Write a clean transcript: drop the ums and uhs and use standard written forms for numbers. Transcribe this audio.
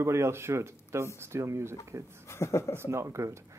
Everybody else should. Don't steal music, kids. It's not good.